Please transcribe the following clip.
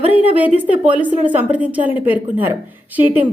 ఎవరైనా వేధిస్తే పోలీసులను సంప్రదించాలని పేర్కొన్నారు. She team.